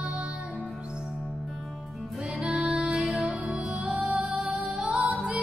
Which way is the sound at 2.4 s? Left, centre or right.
Right.